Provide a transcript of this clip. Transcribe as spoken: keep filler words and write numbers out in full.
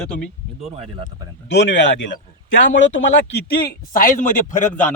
तुम्ही? मी दोन वेळा दिला आतापर्यंत. दोन वेळा दिलं. हो, हो. त्यामुळे तुम्हाला किती साईज मध्ये फरक जाणवला?